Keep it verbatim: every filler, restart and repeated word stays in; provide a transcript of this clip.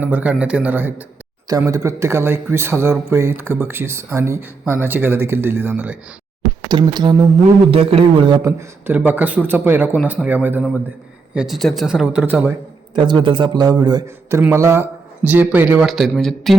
Number काढण्यात येणार आहेत. त्यामध्ये प्रत्येकाला एकवीस हजार रुपये इतकं बक्षीस आणि मानाची गदा देखील दिली जाणार आहे. तर मित्रांनो, मूळ मुद्द्याकडे वळूया आपण. तर बकासूरचा पैरा कोण असणार या मैदानामध्ये, याची चर्चा सर्वत्र चालू आहे. त्याचबद्दलचा आपला व्हिडिओ आहे. तर मला जे पैरे वाटत आहेत, म्हणजे तीन.